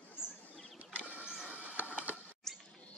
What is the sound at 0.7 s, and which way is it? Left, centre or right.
Vehicle, right.